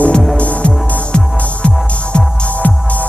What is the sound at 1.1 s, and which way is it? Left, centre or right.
Music, left.